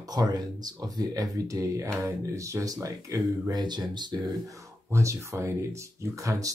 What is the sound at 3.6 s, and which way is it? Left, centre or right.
Speech, right.